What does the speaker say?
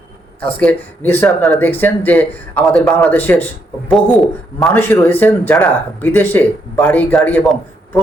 আজকে নিশ্চয় আপনারা দেখছেন যে আমাদের বাংলাদেশের বহু মানুষই রয়েছেন যারা বিদেশে বাড়ি, গাড়ি এবং